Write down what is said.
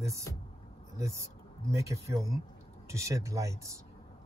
Let's make a film to shed light.